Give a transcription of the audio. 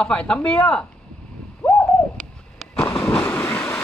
Phải tắm bia.